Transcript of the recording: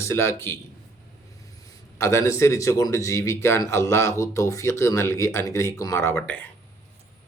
മനസ്സിലാക്കി അതനുസരിച്ച് കൊണ്ട് ജീവിക്കാൻ അള്ളാഹു തൗഫീഖ് നൽകി അനുഗ്രഹിക്കുമാറാവട്ടെ.